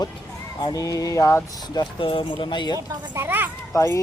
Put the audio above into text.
आणि आज जास्त मुलं नाही आहेत. ताई.